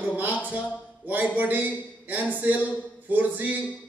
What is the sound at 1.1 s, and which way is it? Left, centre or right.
Speech, right.